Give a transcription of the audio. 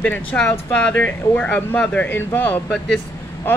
Been a child's father or a mother involved, but this.